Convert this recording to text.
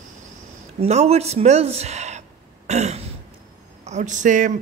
Now it smells, I would say,